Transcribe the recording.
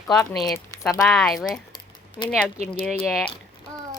กอบนี่สบายเว้ย มีแนวกินเยอะแยะ เออ